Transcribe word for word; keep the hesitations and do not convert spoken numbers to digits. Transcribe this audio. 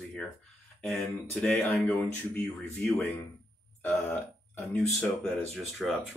Here, and today I'm going to be reviewing uh, a new soap that has just dropped.